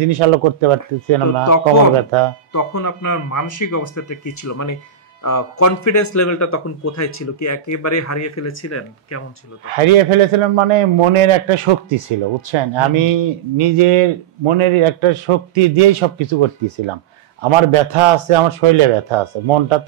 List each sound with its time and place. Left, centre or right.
0.0 s a man's voice: right
2.5 s speech: left
9.8 s a man's voice: right